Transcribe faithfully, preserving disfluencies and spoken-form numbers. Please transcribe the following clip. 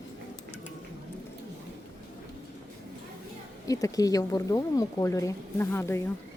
І такий є в бордовому кольорі, нагадую.